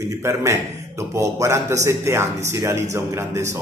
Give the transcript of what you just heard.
Quindi per me, dopo 47 anni, si realizza un grande sogno.